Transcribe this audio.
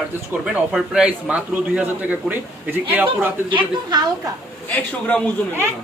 Purchase করবেন, offer price মাত্র 2000 টাকা করে। এই যে কে আপুর হাতে যেটা একদম হালকা, 100 গ্রাম ওজন।